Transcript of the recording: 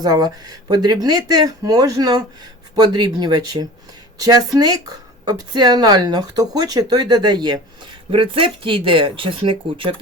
Подрібнити можна в подрібнювачі. Часник опціонально, хто хоче, той додає. В рецепті йде часнику.